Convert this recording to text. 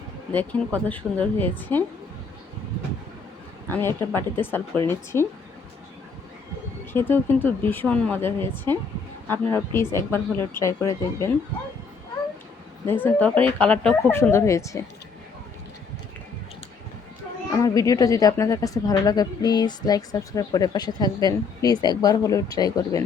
দেখেন কত সুন্দর হয়েছে। আমি একটা বাটিতে সার্ভ করে নিচ্ছি। খেতেও কিন্তু ভীষণ মজা হয়েছে। আপনারা প্লিজ একবার হলেও ট্রাই করে দেখবেন। দেখছেন তরকারির কালারটাও খুব সুন্দর হয়েছে। আমার ভিডিওটা যদি আপনাদের কাছে ভালো লাগে, please like, subscribe করে পাশে থাকবেন। প্লিজ একবার হলেও ট্রাই করবেন।